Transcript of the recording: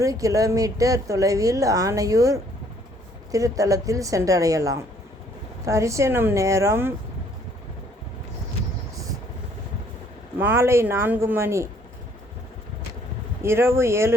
1 kilometre தொலைவில் ஆனையூர் திருத்தலத்தில் சென்றடையலாம். தரிசனம் நேரம் மாலை 4 மணி, இரவு 7.